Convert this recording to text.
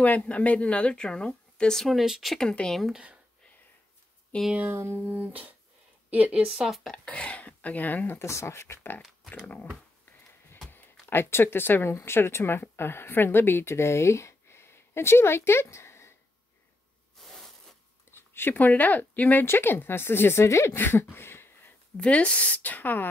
Anyway, I made another journal. This one is chicken themed, and it is softback. Again, the softback journal. I took this over and showed it to my friend Libby today, and she liked it. She pointed out, you made chicken. I said, yes, I did. This tie.